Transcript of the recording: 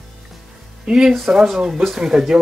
И сразу быстренько делаем.